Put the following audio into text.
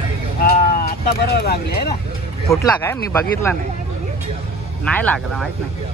हा, आता बरोबर लागले आहे ना. फुटला काय? मी बघितला नाही. नाही लागला, माहित नाही.